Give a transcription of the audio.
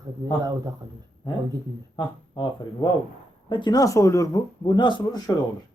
Ha. Orada kalıyor. He? Vav gitmiyor. Ha, aferin. Vav. Peki nasıl olur bu? Bu nasıl olur? Şöyle olur.